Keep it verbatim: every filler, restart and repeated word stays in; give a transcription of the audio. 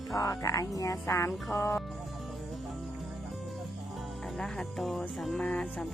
พ่อกับอาเฮียสามข้อ อะระหะโตสัมมาสัม